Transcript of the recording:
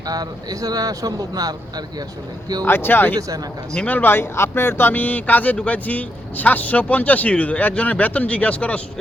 আর এছাড়া সম্ভব না আর কি আসলে কেউ আচ্ছা দিতে চায় না কাজ। হিমেল ভাই, আপনার তো আমি কাজে ঢুকাইছি 750 ইউরো, একজনের বেতন জিজ্ঞাসা করা।